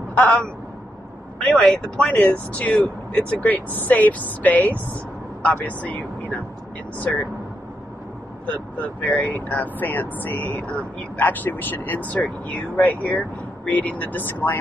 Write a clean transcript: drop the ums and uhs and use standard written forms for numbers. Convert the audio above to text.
Anyway, the point is it's a great safe space. Obviously, you know, insert the very fancy, actually we should insert you right here, reading the disclaimer.